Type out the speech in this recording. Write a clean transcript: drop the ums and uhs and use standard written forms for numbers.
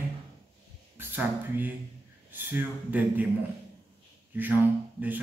S'appuyer sur des démons, du genre des